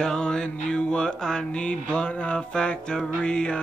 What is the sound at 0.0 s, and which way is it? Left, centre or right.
Mantra, centre.